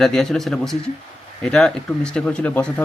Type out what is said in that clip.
দেওয়া ছিল সেটা বসিয়েছি। এটা একটু মিস্টেক হয়েছিল, বসাতে হবে।